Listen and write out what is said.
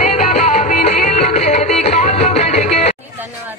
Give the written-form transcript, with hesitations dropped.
ధన్యవాదాలు.